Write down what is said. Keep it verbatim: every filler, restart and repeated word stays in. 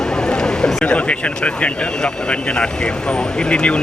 Association President Doctor Ranjan R K. So ಇಲ್ಲಿ ನೀವು.